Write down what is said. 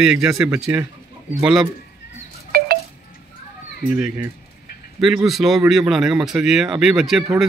एक जैसे बच्चे हैं बल्ब, ये देखें बिल्कुल स्लो वीडियो बनाने का मकसद ये है। अभी बच्चे थोड़े।